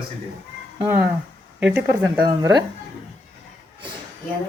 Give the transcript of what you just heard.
ಹಾಂ, 80% ಅಂದ್ರೆ. ಏನು?